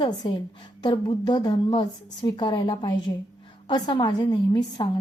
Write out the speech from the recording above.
असेल तर बुद्ध धर्मच स्वीकारायला पाहिजे, असं माझे नेहमीच सांगणं.